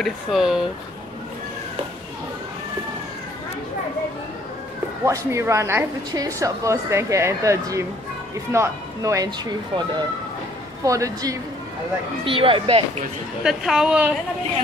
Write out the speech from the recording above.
Beautiful. Watch me run. I have to change shirt first, then can enter the gym. If not, no entry for the gym. Be right back. The tower.